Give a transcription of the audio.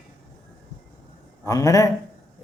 അങ്ങനെ.